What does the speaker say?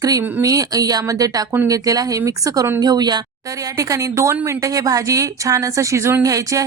Cream मी यामध्ये टाकून घेतलेला आहे. मिक्स करून घेऊया. तर या ठिकाणी 2 मिनिटं हे भाजी छान असं शिजवून घ्यायची आहे.